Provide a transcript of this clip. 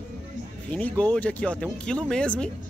Vini Gold aqui, ó. Tem 1 quilo mesmo, hein?